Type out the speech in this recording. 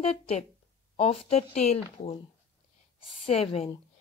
The tip of the tailbone. 7.